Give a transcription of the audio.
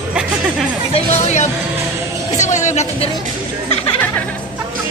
Kasi mo uyab. Kasi mo uyab natin diri.